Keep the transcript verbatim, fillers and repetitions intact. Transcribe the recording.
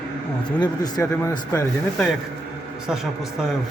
От, вони будуть стояти в мене спереді. Не так, як Саша поставив.